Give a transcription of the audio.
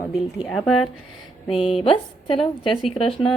દિલથી આભાર. ને બસ ચલો, જય શ્રી કૃષ્ણ.